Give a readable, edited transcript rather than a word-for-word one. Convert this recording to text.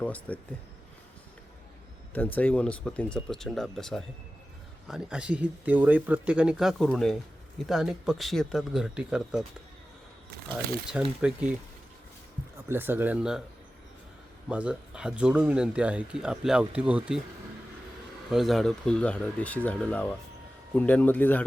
वाचतायत ते. त्यांचाही वनस्पतींचा प्रचंड अभ्यास आहे. आणि अशी ही देवराई प्रत्येकाने का करू नये? इथं अनेक पक्षी येतात, घरटी करतात आणि छानपैकी आपल्या सगळ्यांना माझं हात जोडून विनंती आहे की आपल्या अवतीभोवती फळझाडं, फुलझाडं, देशी झाडं लावा. कुंड्यांमधली झाडं.